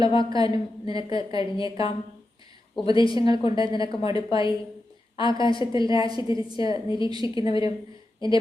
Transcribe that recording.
ഉളവാക്കാനും നിനക്ക് കഴിഞ്ഞേക്കാം. ഉപദേശങ്ങൾ കൊണ്ട് നിനക്ക് മടുപ്പായി. ആകാശത്തിൽ രാശി തിരിച്ച് നിരീക്ഷിക്കുന്നവരും നിന്റെ